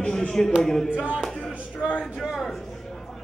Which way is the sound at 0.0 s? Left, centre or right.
Left.